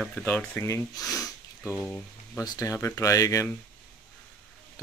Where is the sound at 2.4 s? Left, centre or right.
Left.